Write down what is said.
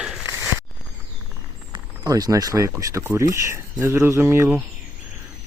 Ось знайшли якусь таку річ незрозумілу.